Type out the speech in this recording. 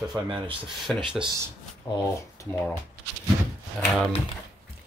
If I manage to finish this all tomorrow.